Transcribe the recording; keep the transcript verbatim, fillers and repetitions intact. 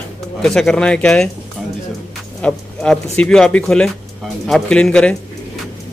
कैसा करना है, क्या है। हाँ जी सर। आप आप C P U आप ही खोलें, आप क्लीन करें।